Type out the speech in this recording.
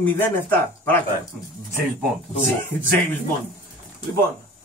07. Πράκτορα. James Bond. James Bond. Λοιπόν.